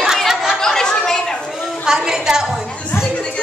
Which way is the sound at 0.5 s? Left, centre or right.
Centre.